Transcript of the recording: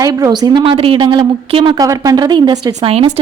Eyebrows இந்த மாதிரி இடங்களை முக்கியமாக கவர் பண்ணுறது இந்த ஸ்டிச் தான். என்ன.